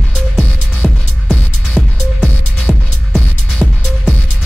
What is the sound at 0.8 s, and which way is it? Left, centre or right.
Music, centre.